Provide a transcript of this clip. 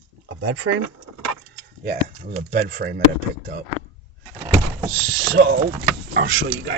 A bed frame? Yeah, it was a bed frame that I picked up. So, I'll show you guys.